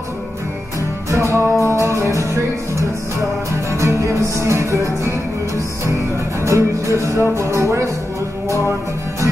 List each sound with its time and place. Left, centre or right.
1.1 s music: right
3.7 s music: right
6.4 s music: right